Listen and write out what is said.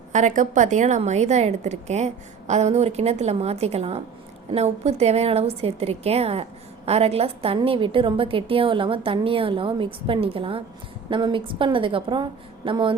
அரை கப் பார்த்திங்கன்னா நான் மைதா எடுத்திருக்கேன். அதை வந்து ஒரு கிண்ணத்தில் மாற்றிக்கலாம். நான் உப்பு தேவையான அளவு சேர்த்துருக்கேன். அரை கிளாஸ் தண்ணி விட்டு ரொம்ப கெட்டியாகவும் இல்லாமல் தண்ணியாகவும் இல்லாமல் மிக்ஸ் பண்ணிக்கலாம். நம்ம மிக்ஸ் பண்ணதுக்கப்புறம் நம்ம வந்து.